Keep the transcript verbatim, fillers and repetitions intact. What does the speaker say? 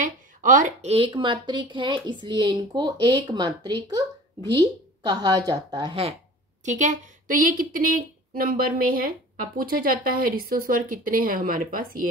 और एक मात्रिक हैं, इसलिए इनको एक मात्रिक भी कहा जाता है। ठीक है, तो ये कितने नंबर में है? अब पूछा जाता है ह्रस्व स्वर कितने हैं हमारे पास, ये।